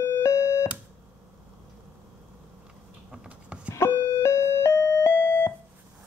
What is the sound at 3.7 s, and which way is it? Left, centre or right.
Doorbell, left.